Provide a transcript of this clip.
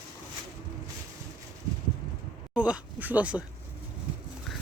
बघा, ওষুধ আছে।